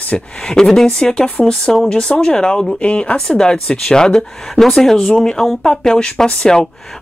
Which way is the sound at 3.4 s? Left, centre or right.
Centre.